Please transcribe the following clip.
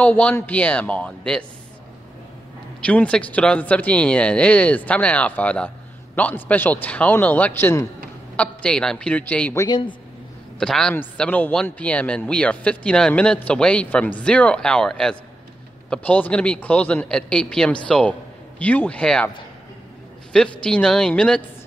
1 p.m. on this June 6, 2017, and it is time now for the Norton Special Town Election Update. I'm Peter J. Wiggins. The time's 7:01 p.m. and we are 59 minutes away from 0 hour as the polls are going to be closing at 8 p.m. So you have 59 minutes.